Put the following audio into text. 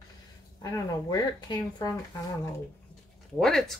I don't know where it came from. I don't know what it's